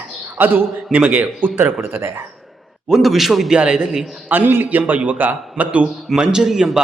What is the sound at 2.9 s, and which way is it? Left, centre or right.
Speech, centre.